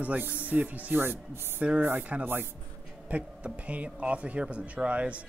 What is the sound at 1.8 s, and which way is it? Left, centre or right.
Speech, right.